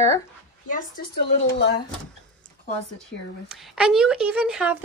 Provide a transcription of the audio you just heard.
Yes, just a little closet here with. And you even have